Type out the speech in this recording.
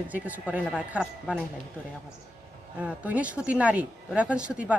Je kichu kore helai kharap banai helai tore এখন। Tuini suti nari, তোরা এখন সুতি।